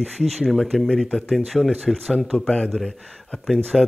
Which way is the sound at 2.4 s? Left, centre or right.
Centre.